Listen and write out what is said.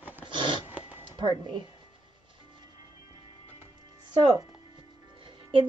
Pardon me. So, in